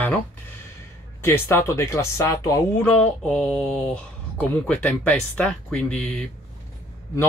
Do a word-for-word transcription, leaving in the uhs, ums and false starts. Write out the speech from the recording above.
Che è stato declassato a uno o comunque tempesta, quindi non.